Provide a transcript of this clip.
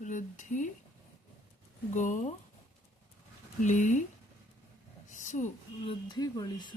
ವೃದ್ಧಿಗೊಳಿಸು, ವೃದ್ಧಿಗೊಳಿಸು.